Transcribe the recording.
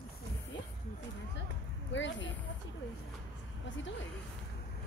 Can you see Martha? Where is he? What's he doing? What's he doing?